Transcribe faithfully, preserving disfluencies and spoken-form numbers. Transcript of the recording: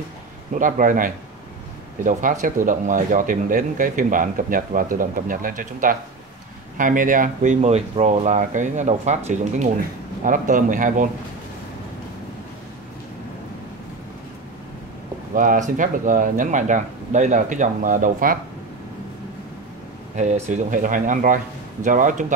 Nút upgrade này thì đầu phát sẽ tự động dò tìm đến cái phiên bản cập nhật và tự động cập nhật lên cho chúng ta. HiMedia Q mười Pro là cái đầu phát sử dụng cái nguồn adapter mười hai vôn. Và xin phép được nhấn mạnh rằng đây là cái dòng đầu phát hệ sử dụng hệ điều hành Android, do đó chúng ta